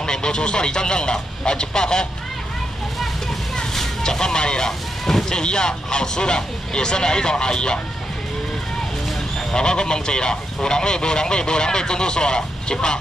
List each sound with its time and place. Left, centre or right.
0.0 s a man's voice: centre
3.7 s speech: centre
9.5 s speech: left